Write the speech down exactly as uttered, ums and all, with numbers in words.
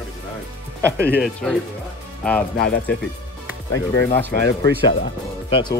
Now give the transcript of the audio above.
Yeah, true. Um, no, that's epic. Thank you very much, mate. I appreciate that. That's all.